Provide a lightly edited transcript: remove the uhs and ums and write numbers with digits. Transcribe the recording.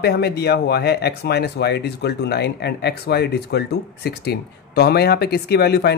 पे हमें दिया हुआ है x minus y is equal to 9 and x y is equal to 16। तो हमें यहाँ पे किसकी वैल्यू फाइंड